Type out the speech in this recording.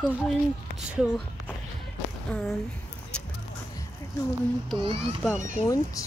Going to, but I'm going.